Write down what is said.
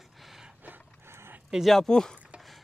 এই যে আপু।